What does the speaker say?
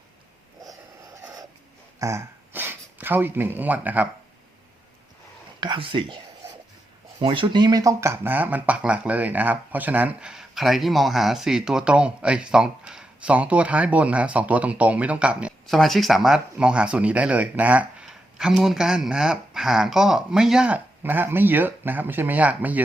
เข้าอีกหนึ่งงวดนะครับ 94หวยชุดนี้ไม่ต้องกลับนะ มันปักหลักเลยนะครับ เพราะฉะนั้นใครที่มองหา 4 ตัวตรง เอ้ย2ตัวท้ายบนนะ2ตัวตรงๆ ไม่ต้องกลับเนี่ย สมาชิกสามารถมองหาสูตรนี้ได้เลยนะฮะ คำนวณกันนะครับหางก็ไม่ยากนะฮะไม่เยอะนะครับไม่ใช่ไม่ยากไม่เยอะ